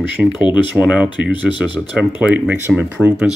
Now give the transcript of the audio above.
Machine, pull this one out to use this as a template, make some improvements.